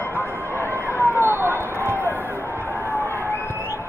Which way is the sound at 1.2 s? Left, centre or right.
Right.